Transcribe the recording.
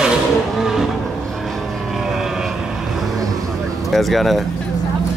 You guys got a